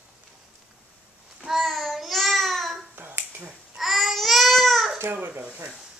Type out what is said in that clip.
Oh no. Bella, come here. Oh no. Get away, Bella, come here.